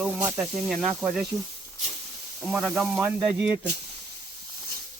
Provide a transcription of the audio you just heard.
ગૌ માતા છે અહીંયા નાખવા જઈશું. અમારા ગામમાં અંદાજિત.